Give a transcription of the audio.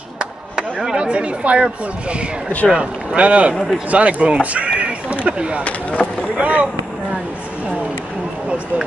We don't see any fire plumes over there. Sure. No. Sonic booms. Here we go.